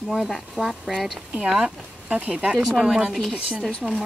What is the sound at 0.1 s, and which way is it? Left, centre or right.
Speech, centre.